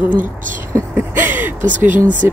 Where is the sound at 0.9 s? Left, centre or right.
Right.